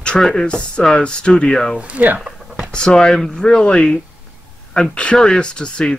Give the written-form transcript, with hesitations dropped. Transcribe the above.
Studio. Yeah. So I'm curious to see